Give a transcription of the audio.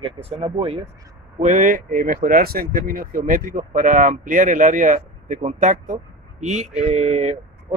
Que son las huellas, puede mejorarse en términos geométricos para ampliar el área de contacto y